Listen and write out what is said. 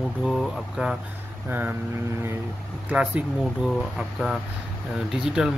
हो, आपका classic mode हो, आपका डिजिटल।